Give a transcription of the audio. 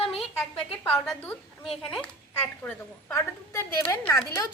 আমি এক packet powder দুধ আমি এখানে অ্যাড করে দেবো। পাউডার দুধটা দেবেন, না দিলেও।